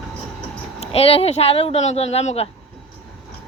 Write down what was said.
এরা সে সারে উঠানো তো জামুকা।